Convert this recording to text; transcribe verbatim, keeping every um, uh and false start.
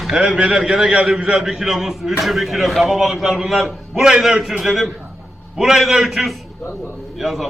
Evet beyler, gene geldi güzel bir kilomuz. Üçü bir kilo kaba balıklar bunlar. Burayı da üç yüz dedim. Burayı da üç yüz. Yazalım.